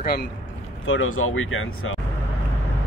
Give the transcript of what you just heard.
On photos all weekend, so.